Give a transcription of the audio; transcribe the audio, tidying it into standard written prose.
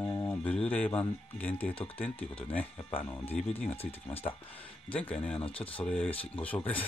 ブルーレイ版限定特典ということでね、やっぱDVD がついてきました。前回ね、ちょっとそれご紹介さ